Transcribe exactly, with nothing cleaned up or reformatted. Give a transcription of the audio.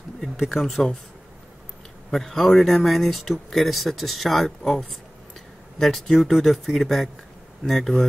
It becomes off. But how did I manage to get a, such a sharp off? That's due to the feedback network.